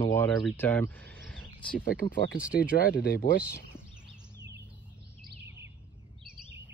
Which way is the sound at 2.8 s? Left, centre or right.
Left.